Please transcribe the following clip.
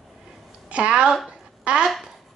Out, up.